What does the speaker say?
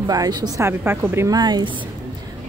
Baixo, sabe? Pra cobrir mais.